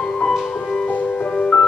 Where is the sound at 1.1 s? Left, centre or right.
Centre.